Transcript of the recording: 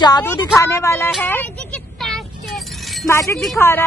जादू दिखाने वाला है, मैजिक दिखा रहा।